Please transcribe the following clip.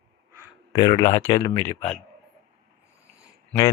Pero lahat yan lumilipad. Ngayon.